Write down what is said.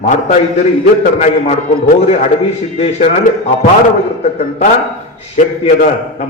ಮಾಡ್ತಾ ಇದ್ದೀರಿ. ಇದೇ ತರನಾಗಿ ಮಾಡ್ಕೊಂಡು ಹೋಗ್ರಿ. ಅಡವಿ ಸಿದ್ದೇಶನಲ್ಲಿ ಅಪಾರವಾಗಿರ್ತಕ್ಕಂಥ ಶಕ್ತಿ ಅದ. ನಮ್ಮ.